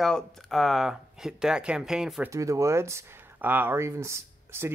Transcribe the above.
Out that campaign for Through the Woods, or even City.